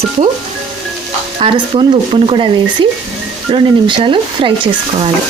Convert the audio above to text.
పసుపు, అర స్పూన్ ఉప్పును కూడా వేసి 2 నిమిషాలు ఫ్రై చేసుకోవాలి.